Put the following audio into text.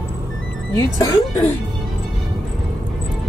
You too?